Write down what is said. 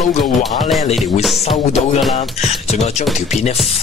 嘅話咧，你哋會收到噶啦。仲有將條片咧。